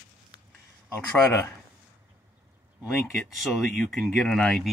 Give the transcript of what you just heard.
I'll try to link it so that you can get an idea.